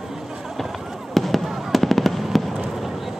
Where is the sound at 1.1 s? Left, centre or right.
Centre.